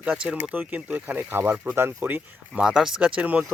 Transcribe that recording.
গাছের মতোই কিন্তু এখানে খাবার প্রদান করি। মাদার্স গাছের মতো।